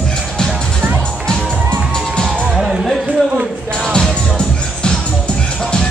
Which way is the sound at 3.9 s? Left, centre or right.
Centre.